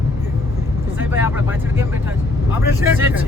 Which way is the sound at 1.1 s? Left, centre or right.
Centre.